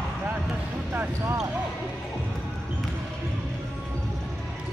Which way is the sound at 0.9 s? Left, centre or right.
Right.